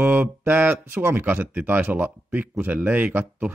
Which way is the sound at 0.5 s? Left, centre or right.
Right.